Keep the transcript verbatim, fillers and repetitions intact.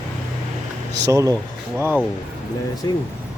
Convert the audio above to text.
Solo. Wow, blessing.